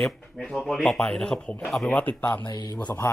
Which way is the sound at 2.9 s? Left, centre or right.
Left.